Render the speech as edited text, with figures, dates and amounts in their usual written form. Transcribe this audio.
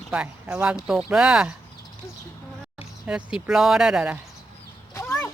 ไประวังตกเด้อ แล้ว10 ล้อได้เหรอล่ะ